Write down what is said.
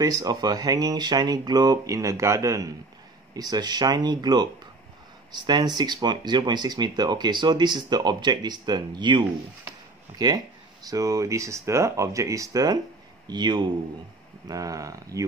Face of a hanging shiny globe in a garden. It's a shiny globe. Stand 0.6 meter. Okay, so this is the object distance, U. Okay, so this is the object distance, U. Nah, U.